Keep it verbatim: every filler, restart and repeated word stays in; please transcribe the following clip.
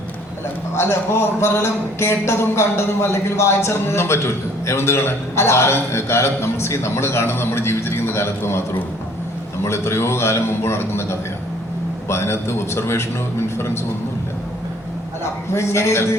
അല്ല അല്ല ഇപ്പോ പറഞ്ഞ കേട്ടതും കണ്ടതും അല്ലെങ്കിൽ വായിച്ചറിഞ്ഞതും ഒന്നും പറ്റൂല. എന്ത് കാണാൻ? അല്ല. കാലം കാലം നമ്മൾ സി നമ്മൾ കാണുന്ന, നമ്മൾ ജീവിച്ചിരിക്കുന്ന കാലത്ത് മാത്രമേ ഉള്ളൂ. നമ്മൾ എത്രയോ കാലം മുമ്പ് നടക്കുന്ന കഥയാണ്. അപ്പൊ അതിനകത്ത് ഒബ്സർവേഷനോ ഇൻഫറൻസോ ഒന്നുമില്ല. അല്ല, അപ്പൊ എങ്ങനെ ഇത്?